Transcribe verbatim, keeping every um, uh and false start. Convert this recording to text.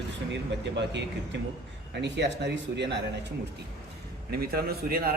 दिसून येईल. मध्यभागी एक कीर्तिमुख आणि ही असणारी सूर्यनारायणाची मूर्ती. आणि मित्रांनो, सूर्यनारायण.